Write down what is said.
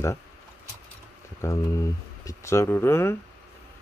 잠깐 빗자루를.